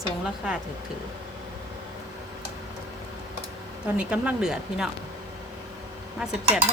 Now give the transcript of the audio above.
ส่งราคาຖືกๆ ตอนนี้กำลังเดือดพี่น้อง มาแซ่บๆ